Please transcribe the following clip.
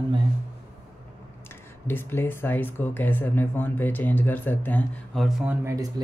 में display size को कैसे अपने फ़ोन पे चेंज कर सकते हैं और फ़ोन में डिस्प्ले।